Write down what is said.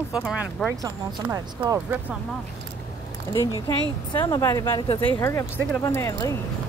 Fuck around and break something on somebody's car, rip something off. And then you can't tell nobody about it because they hurry up, stick it up on there and leave.